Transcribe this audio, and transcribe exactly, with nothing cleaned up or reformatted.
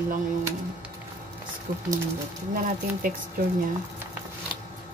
Lang yung scoop ng milk. Tignan natin yung texture niya.